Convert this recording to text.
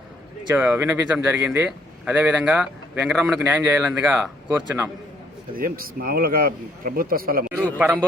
వినిపించడం జరిగింది. అదేవిధంగా వెంకటరమణకు న్యాయం చేయాలన్నదిగా కోరుచున్నాం. అది ఏం మామూలుగా ప్రభుత్వ స్థలం. పరంబో.